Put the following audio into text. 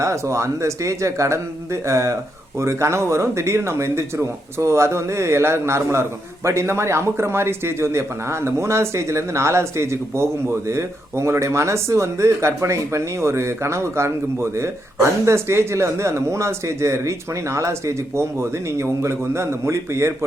So அந்த ஸ்டேஜை கடந்து ஒரு கனவு வரும், திடீர்னு நம்ம எந்திரிச்சிருவோம். ஸோ அது வந்து எல்லாருக்கும் நார்மலாக இருக்கும். பட் இந்த மாதிரி அமுக்குற மாதிரி ஸ்டேஜ் வந்து எப்போனா, அந்த மூணாவது ஸ்டேஜ்லேருந்து நாலாவது ஸ்டேஜுக்கு போகும்போது உங்களுடைய மனசு வந்து கற்பனை பண்ணி ஒரு கனவு காண்கும் போது அந்த ஸ்டேஜில் வந்து அந்த மூணாவது ஸ்டேஜை ரீச் பண்ணி நாலாவது ஸ்டேஜுக்கு போகும்போது நீங்கள் உங்களுக்கு வந்து அந்த முழிப்பு ஏற்படும்.